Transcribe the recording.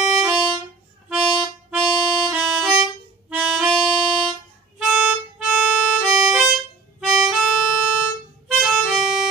(no speech)